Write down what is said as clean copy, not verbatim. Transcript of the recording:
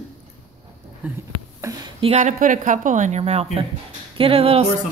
You got to put a couple in your mouth. Here. Get a little.